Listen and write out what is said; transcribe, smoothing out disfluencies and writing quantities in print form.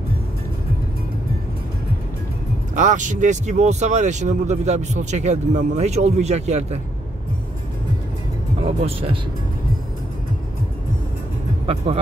Ah şimdi eski bir olsa var ya, şimdi burada bir daha bir sol çekerdim ben buna. Hiç olmayacak yerde. Ama boş ver. Bak bak.